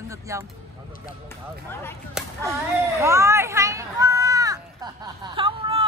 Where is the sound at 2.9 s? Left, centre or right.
Centre.